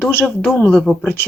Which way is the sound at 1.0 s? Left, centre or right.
Left.